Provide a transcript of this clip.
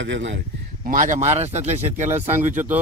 देणार आहे. माझ्या महाराष्ट्रातल्या शेतकऱ्याला सांगू इच्छितो.